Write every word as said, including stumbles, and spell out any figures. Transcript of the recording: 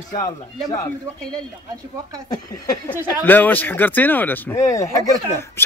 ان شاء الله. لا محمد وقيله لا غنشوفوا قاسم. لا واش حقرتينا ولا شنو؟ إيه حقرتنا.